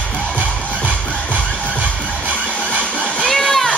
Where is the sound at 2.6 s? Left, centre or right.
Right.